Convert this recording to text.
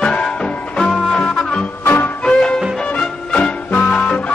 (no speech)